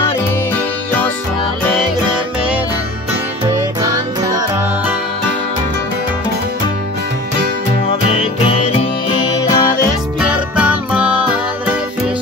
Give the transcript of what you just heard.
Pajarillos alegremente cantarán. Madre querida, despierta, madre.